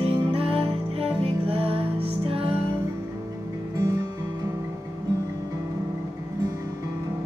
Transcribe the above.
That heavy glass down.